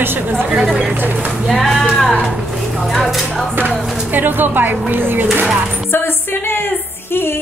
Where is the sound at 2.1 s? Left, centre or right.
Centre.